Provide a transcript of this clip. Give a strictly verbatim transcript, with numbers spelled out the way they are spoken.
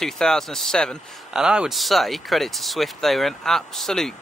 two thousand seven, and I would say, credit to Swift, they were an absolute